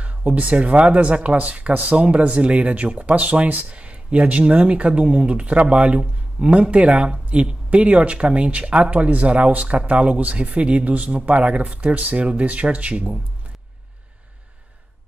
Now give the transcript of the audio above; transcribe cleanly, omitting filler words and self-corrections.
Observadas a classificação brasileira de ocupações e a dinâmica do mundo do trabalho, manterá e periodicamente atualizará os catálogos referidos no parágrafo 3º deste artigo.